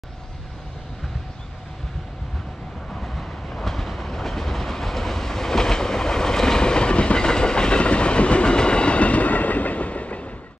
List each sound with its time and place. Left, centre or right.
2.9 s train: centre; by 10.3 s left